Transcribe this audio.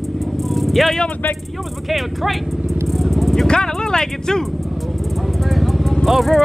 Yeah, you almost became a crate. You kind of look like it too. Oh, bro.